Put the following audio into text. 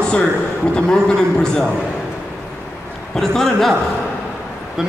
Concert with the movement in Brazil. But it's not enough. The